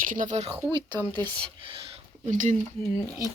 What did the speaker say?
Наверху і там десь один і.